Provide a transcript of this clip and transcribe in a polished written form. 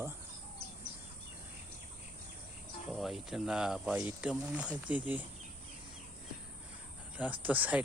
ও এটা না, বা এটা মনে হয় যে রাস্তার সাইড।